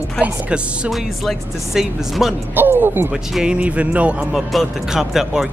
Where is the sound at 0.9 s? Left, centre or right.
Centre.